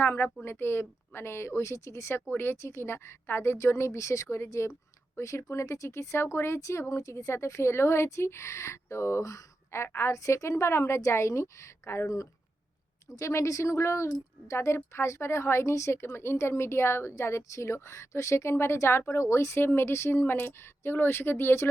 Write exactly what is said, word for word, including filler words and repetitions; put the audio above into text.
আমরা পুনেতে মানে ঐশীর চিকিৎসা করিয়েছি কি না, তাদের জন্যেই বিশেষ করে যে ঐশীর পুনেতে চিকিৎসাও করিয়েছি এবং চিকিৎসাতে ফেলও হয়েছি। তো আর সেকেন্ডবার আমরা যাইনি, কারণ যে মেডিসিনগুলো যাদের ফার্স্টবারে হয়নি, সে ইন্টারমিডিয়া যাদের ছিল, তো সেকেন্ডবারে যাওয়ার পরে ওই সেম মেডিসিন মানে যেগুলো ঐশীকে দিয়েছিলো।